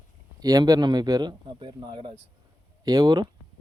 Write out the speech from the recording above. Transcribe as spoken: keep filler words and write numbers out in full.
ఏం పేరు మీ పేరు? నా పేరు నాగరాజ్. ఏ ఊరు?